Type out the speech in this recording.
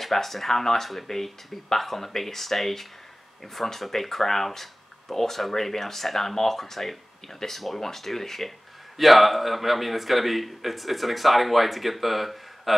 Edgbaston, how nice will it be to be back on the biggest stage in front of a big crowd, but also really being able to set down a marker and say, you know, this is what we want to do this year? Yeah, I mean, it's going to be, it's an exciting way to get the